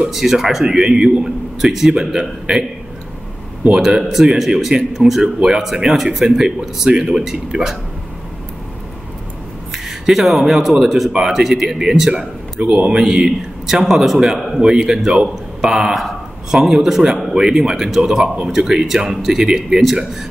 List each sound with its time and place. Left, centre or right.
0.1 s speech: centre
3.7 s speech: centre
9.7 s speech: centre
12.5 s a man's voice: centre